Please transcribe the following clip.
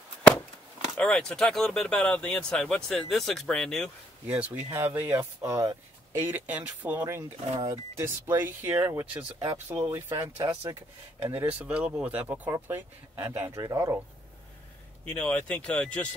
All right, so talk a little bit about on the inside. What's this? This looks brand new. Yes, we have a 8-inch floating display here, which is absolutely fantastic, and it is available with Apple CarPlay and Android Auto. You know, I think just